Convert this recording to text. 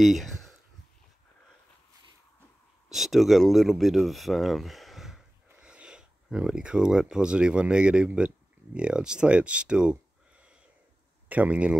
Still got a little bit of, what do you call that, positive or negative, but yeah, I'd say it's still coming in a